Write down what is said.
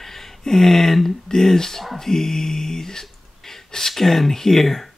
And this the scan here.